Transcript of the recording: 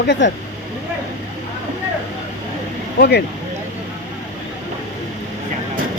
Okay sir, okay.